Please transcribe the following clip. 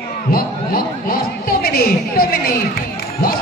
Last 2 minute, 2 minute.